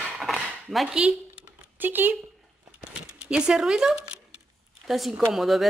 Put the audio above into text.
Maki, Chiqui. ¿Y ese ruido? Estás incómodo, ¿verdad?